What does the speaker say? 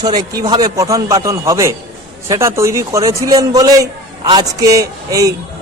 কিভাবে পঠন পাঠন হবে সেটা তৈরি করেছিলেন বলেই আজকে এই।